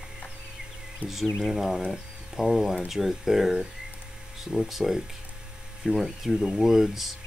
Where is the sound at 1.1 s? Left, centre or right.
Centre.